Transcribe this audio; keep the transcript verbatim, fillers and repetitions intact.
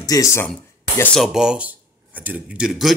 Did something. Yes, sir, boss. I did a, you did a good